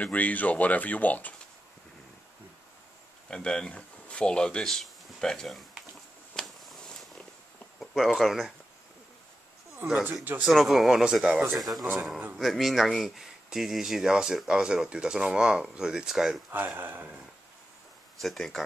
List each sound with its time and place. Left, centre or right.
0.0 s speech: left
3.3 s speech: centre
6.3 s a sound: centre
7.8 s speech: centre
9.8 s speech: right
10.4 s speech: centre
16.4 s speech: right
18.2 s speech: centre